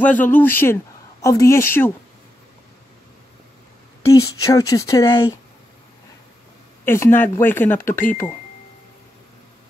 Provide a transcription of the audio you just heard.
Resolution of the issue. These churches today is not waking up the people.